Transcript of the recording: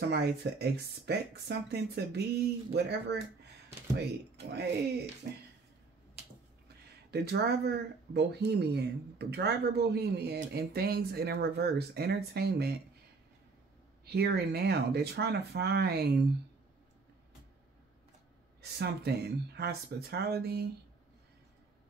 Somebody to expect something to be, whatever. Wait, wait. The driver, bohemian. Driver, bohemian, and things in a reverse. Entertainment. Here and now. They're trying to find something. Hospitality.